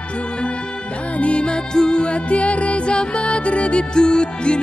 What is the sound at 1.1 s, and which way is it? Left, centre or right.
Music, left.